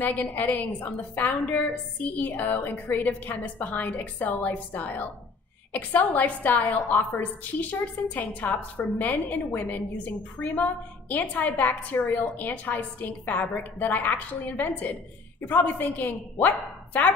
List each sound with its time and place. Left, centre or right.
0.0 s a woman's voice: left